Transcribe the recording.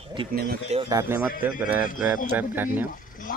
टिप्ने मात्रै हो, काट्ने मात्रै हो, rap rap rap काट्ने हो।